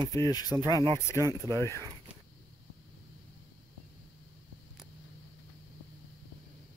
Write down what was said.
Fish, 'cause I'm trying not to skunk today.